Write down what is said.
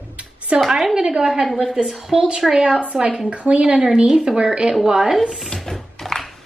So I'm gonna go ahead and lift this whole tray out so I can clean underneath where it was.